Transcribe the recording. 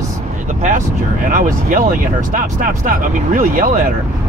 the passenger, and I was yelling at her, stop, stop, stop. I mean, really yelling at her.